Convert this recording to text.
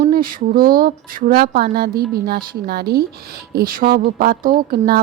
সুরাপানাদি বিনাশী নারী, এসব পাতক না।